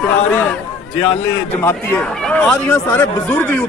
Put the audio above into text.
पटवारी, जियाले, जमातिये, आज यहाँ सारे बुजुर्ग यूथ।